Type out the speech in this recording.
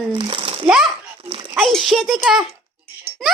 La! Ay, shit ka!